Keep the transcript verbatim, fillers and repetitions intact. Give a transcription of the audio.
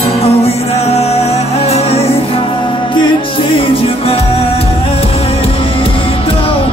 Oh, and I can change your mind. No.